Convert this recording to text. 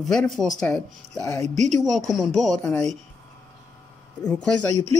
Very first time, I bid you welcome on board and I request that you please.